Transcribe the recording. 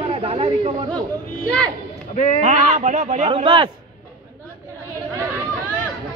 झाला रिकवर तो. हा, बढिया बढिया. बस.